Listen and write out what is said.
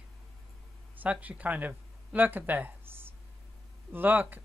It's actually kind of, look at this. Look.